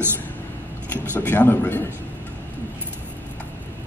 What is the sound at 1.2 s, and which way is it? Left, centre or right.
Speech, left.